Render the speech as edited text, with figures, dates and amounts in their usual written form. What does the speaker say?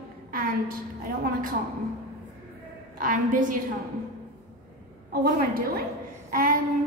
And I don't want to come. I'm busy at home. Oh, what am I doing?